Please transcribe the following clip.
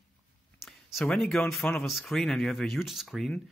So when you go in front of a screen and you have a huge screen,